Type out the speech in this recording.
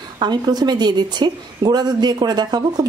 আমি প্রথমে দিয়ে দিচ্ছি গুঁড়া দুধ দিয়ে করে দেখাবো, খুব